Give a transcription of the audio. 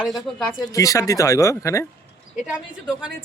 আর এই দেখো গাছের কি সার দিতে হয় গো এখানে? এটা আমি যে দোকানে।